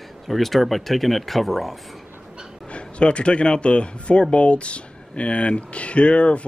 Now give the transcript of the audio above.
So we're going to start by taking that cover off. So after taking out the four bolts and carefully